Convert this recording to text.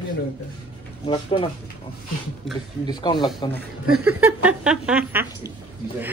লাগতো না, ডিসকাউন্ট লাগতো না।